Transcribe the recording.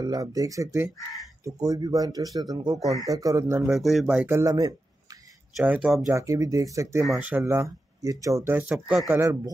आप देख सकते हैं। तो कोई भी भाई इंटरेस्ट है तो उनको कांटेक्ट करो अदनान भाई को। ये भायखला में चाहे तो आप जाके भी देख सकते हैं माशाल्लाह। ये चौथा है, सबका कलर।